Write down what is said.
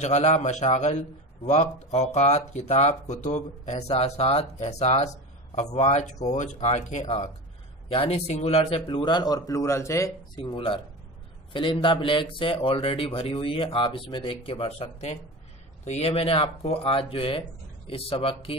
मशगला, मशागल, वक्त, औकात, किताब, कुतुब, एहसासात, एहसास, अफवाज, फौज, आंखें, आँख। यानी सिंगुलर से प्लूरल और प्लूरल से singular. Fill in the blank से ऑलरेडी भरी हुई है, आप इसमें देख के भर सकते हैं। तो ये मैंने आपको आज जो है इस सबक की।